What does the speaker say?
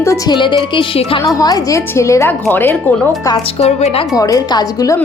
কিন্তু ছেলেদেরকে শেখানো হয় যে ছেলেরা ঘরের কোনো কাজ করবে না, ঘরের কাজগুলো।